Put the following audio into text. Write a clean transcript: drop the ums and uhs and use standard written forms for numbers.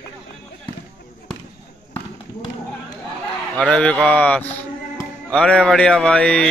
अरे विकास, अरे बढ़िया भाई।